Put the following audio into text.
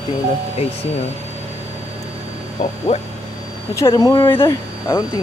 Think left the AC on. Oh, what? I tried to move it right there. I don't think.